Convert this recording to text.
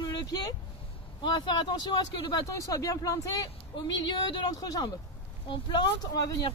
Le pied, on va faire attention à ce que le bâton il soit bien planté au milieu de l'entrejambe. On plante, on va venir.